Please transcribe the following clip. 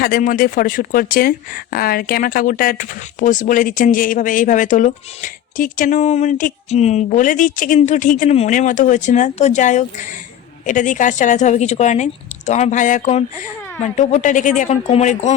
ছাদের মধ্যে ফটোশ্যুট করছে, আর ক্যামেরা কাকুটা একটু পোস্ট বলে দিচ্ছেন যে এইভাবে এইভাবে তোলো, ঠিক যেন মানে ঠিক বলে দিচ্ছে, কিন্তু ঠিক যেন মনের মতো হচ্ছে না। তো যাই হোক, এটা দিয়ে কাজ চালাতে হবে, কিছু করার নেই। তো আমার ভাই এখন মানে টোপরটা রেখে দিয়ে এখন কোমরে।